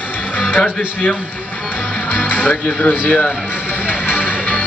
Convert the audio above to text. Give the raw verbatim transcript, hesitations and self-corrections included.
Каждый шлем, дорогие друзья,